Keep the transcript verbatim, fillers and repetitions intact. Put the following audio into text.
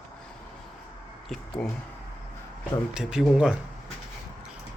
있고, 그다음 대피 공간.